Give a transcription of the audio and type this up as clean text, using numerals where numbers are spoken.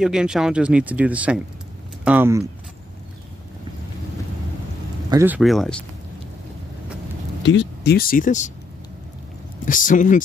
Video game challenges need to do the same. I just realized. Do you see this? Someone